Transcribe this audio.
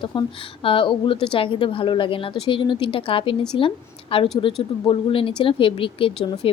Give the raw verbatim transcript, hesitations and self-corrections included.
তখন ওগুলোতে চা খেতে ভালো লাগে না। তো সেই জন্য তিনটা কাপ এনেছিলাম, আরও ছোটো ছোটো বোলগুলো এনেছিলাম ফেব্রিকের জন্য।